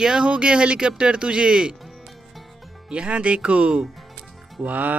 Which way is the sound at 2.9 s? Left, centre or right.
Right.